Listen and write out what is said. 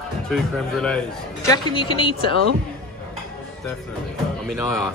Two creme brulees. Do you reckon you can eat it all? Definitely. I mean, I